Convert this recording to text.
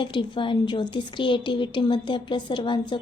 Everyone, ज्योतिष क्रिएटिव्हिटीमध्ये आपल्या सर्वांचं.